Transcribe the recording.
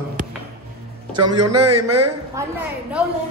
Tell me your name, man. My name, Nolan.